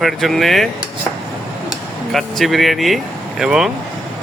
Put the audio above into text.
জন্যে কাচ্চি বিরিয়ানি এবং।